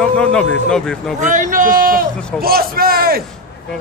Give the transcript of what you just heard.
No beef, no beef, no beef. Just hold on. Boss man!